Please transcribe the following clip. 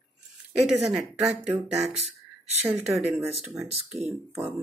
It is an attractive tax sheltered investment scheme for